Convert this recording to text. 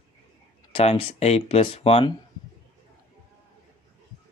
times a plus 1.